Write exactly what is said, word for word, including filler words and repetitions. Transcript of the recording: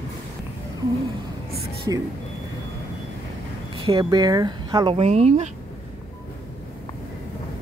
It's cute. Care Bear Halloween.